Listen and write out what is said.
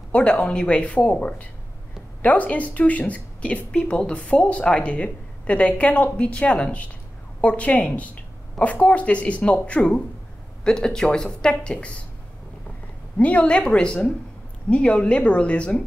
or the only way forward. Those institutions give people the false idea that they cannot be challenged or changed. Of course, this is not true, but a choice of tactics. Neoliberalism.